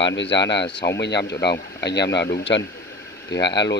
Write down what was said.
Bán với giá là 65 triệu đồng. Anh em nào đúng chân thì hãy alo.